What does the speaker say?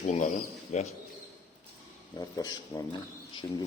Bunları ver. Ver kaşıklarını. Şimdi.